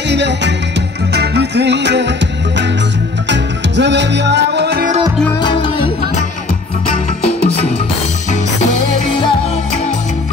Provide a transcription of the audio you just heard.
Baby, you baby. So baby, all I want you to do is stay it up.